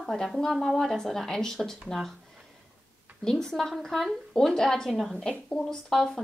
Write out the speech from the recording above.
bei der Hungermauer, dass er da einen Schritt nach links machen kann. Und er hat hier noch einen Eckbonus drauf von